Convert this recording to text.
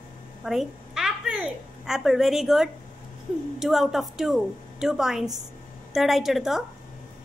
പറയും. Apple. Apple, very good. 2 out of 2, 2 points. Third ആയിട്ട് എടുത്തോ.